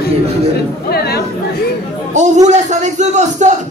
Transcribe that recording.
On vous laisse avec The Vostok.